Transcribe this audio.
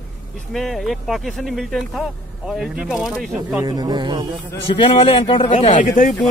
इसमें एक पाकिस्तानी मिलिटेंट था और LT commander Yusuf Kantur. Shopian वाले एनकाउंटर का क्या है?